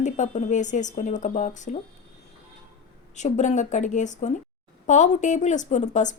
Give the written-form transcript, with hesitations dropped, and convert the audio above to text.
కందిపప్పును వేసేసుకొని ఒక బాక్సులో శుభ్రంగా కడిగేసుకొని పావు టేబుల్ స్పూన్ పసుపు.